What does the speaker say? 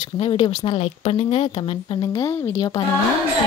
Video பிடிச்சிருந்தா like பண்ணுங்கள், comment பண்ணுங்கள், வீடியோ பாருங்கள்.